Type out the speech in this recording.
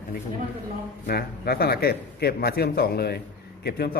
อันนี้คุณ นะลักษณะเก็บมาเชื่อมสองเลย เก็บเชื่อม